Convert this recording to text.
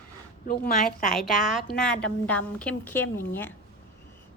ลูกไม้สาย dark หน้าดำๆเข้มๆอย่างเงี้ย